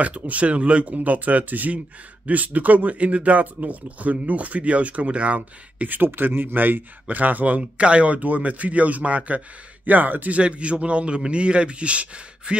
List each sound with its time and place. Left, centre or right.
0.0 s speech: right
9.8 s a man's voice: right
10.3 s a man's voice: right